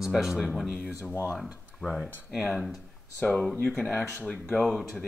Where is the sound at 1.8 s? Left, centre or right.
Centre.